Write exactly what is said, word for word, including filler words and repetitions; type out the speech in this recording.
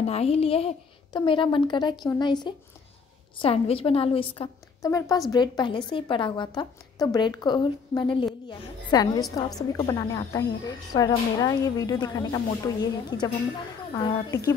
बना ही लिया है तो मेरा मन कर रहा है क्यों ना इसे सैंडविच बना लूँ इसका। तो मेरे पास ब्रेड पहले से ही पड़ा हुआ था, तो ब्रेड को मैंने ले लिया है। सैंडविच तो आप सभी को बनाने आता ही है, पर मेरा ये वीडियो दिखाने का मोटो ये है कि जब हम टिक्की।